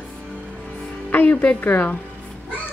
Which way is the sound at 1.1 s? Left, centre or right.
Left.